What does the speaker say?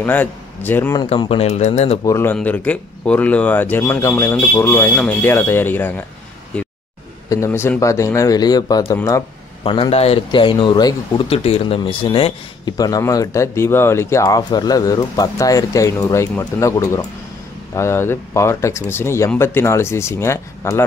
German கம்பெனிலேருந்து இந்த பொருள் வந்திருக்கு. பொருள் ஜெர்மன் கம்பெனிலேருந்து பொருள் வாங்கி நம்ம இந்தியாவில் தயாரிக்கிறாங்க. இந்த மிஷின் பார்த்தீங்கன்னா வெளியே பார்த்தோம்னா 12,500 ரூவாய்க்கு கொடுத்துட்டு இருந்த மிஷினு இப்போ நம்மக்கிட்ட தீபாவளிக்கு ஆஃபரில் வெறும் 10,500 ரூவாய்க்கு மட்டும்தான் கொடுக்குறோம். அதாவது பவர் டெக்ஸ் மிஷினு 84 சிசிங்க. நல்லா.